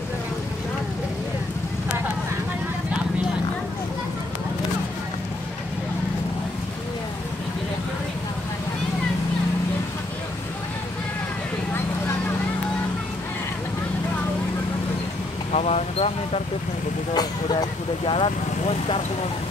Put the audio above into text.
Awalnya doang nih tertib nih, begitu udah jalan lancar semua.